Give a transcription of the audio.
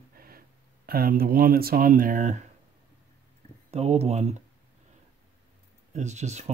The one that's on there, the old one, is just